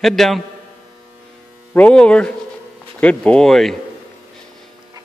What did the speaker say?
Head down. Roll over. Good boy.